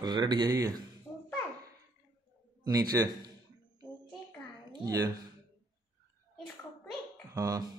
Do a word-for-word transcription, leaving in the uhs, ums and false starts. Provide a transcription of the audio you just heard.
Red यही है। ऊपर। नीचे। नीचे कहाँ? ये। इसको क्लिक। हाँ।